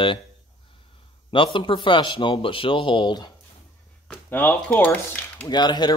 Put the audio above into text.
Nothing professional, but she'll hold. Now, of course, we gotta hit her.